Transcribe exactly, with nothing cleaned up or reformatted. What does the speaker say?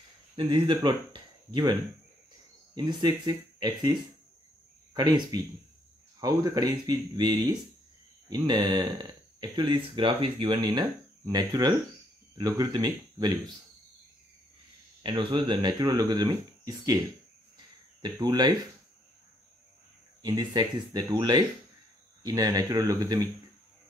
Then this is the plot given. In this axis, cutting speed, how the cutting speed varies in uh, actually this graph is given in a natural logarithmic values and also the natural logarithmic scale. The tool life in this axis, the tool life in a natural logarithmic.